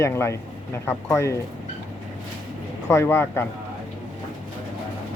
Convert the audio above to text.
อย่างไรนะครับ ค่อยว่ากัน